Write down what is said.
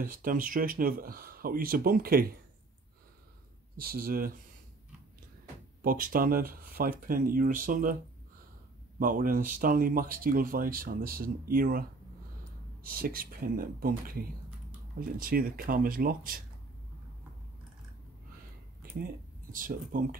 Demonstration of how to use a bump key. This is a bog standard 5-pin Euro cylinder mounted in a Stanley Max Steel vise, and this is an Era 6-pin bump key. As you can see, the cam is locked. Okay, insert the bump